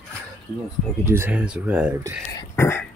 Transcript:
Yes, packages has arrived.